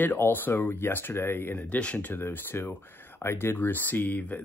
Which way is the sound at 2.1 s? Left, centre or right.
Left.